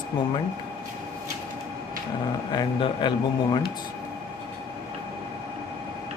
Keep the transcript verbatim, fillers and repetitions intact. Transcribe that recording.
Movement uh, and the elbow movements.